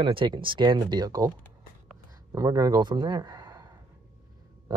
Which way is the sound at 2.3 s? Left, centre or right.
Centre.